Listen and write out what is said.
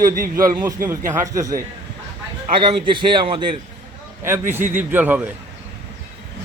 ডিপজল মুসকি মুসকি হাসতেছে, আগামীতে সে আমাদের এফডিসি ডিপজল হবে।